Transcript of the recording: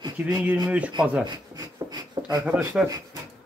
2023 Pazar. Arkadaşlar.